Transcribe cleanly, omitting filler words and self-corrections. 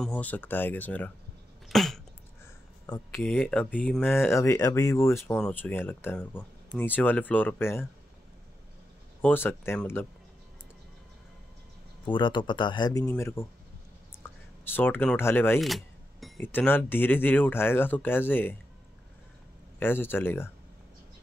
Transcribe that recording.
हो सकता है गेस मेरा। ओके, अभी वो स्पॉन हो चुके हैं लगता है मेरे को, नीचे वाले फ्लोर पे हैं, हो सकते हैं, मतलब पूरा तो पता है भी नहीं मेरे को। शॉटगन उठा ले भाई, इतना धीरे धीरे उठाएगा तो कैसे चलेगा।